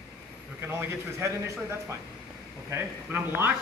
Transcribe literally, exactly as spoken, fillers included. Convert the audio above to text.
If it can only get to his head initially, that's fine. Okay? When I'm locking